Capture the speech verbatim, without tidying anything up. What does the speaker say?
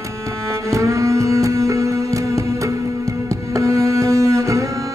(no speech)